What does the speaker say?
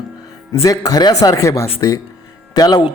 जे खऱ्यासारखे भासते त्याला.